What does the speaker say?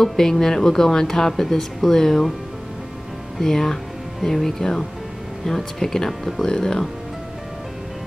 Hoping that it will go on top of this blue. Yeah, there we go. Now it's picking up the blue though.